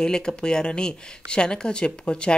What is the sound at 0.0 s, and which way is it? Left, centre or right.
Speech, centre.